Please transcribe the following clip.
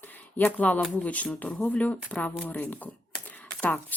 Я клала вуличну торговлю правого ринку. Так.